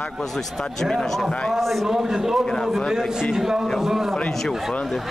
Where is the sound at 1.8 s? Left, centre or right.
Centre.